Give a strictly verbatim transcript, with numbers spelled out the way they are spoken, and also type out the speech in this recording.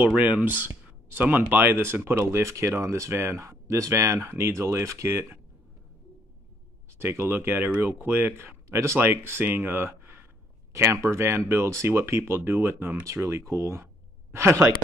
Rims. Someone buy this and put a lift kit on this van. This van needs a lift kit. Let's take a look at it real quick. I just like seeing a camper van build, see what people do with them. It's really cool. I like